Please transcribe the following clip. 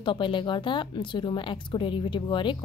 तपाईँले गर्दा सुरुमा एक्सको डेरिभेटिभ गरेँ।